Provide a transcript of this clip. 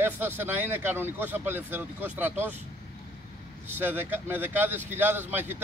Έφτασε να είναι κανονικός απελευθερωτικός στρατός με δεκάδες χιλιάδες μαχητές.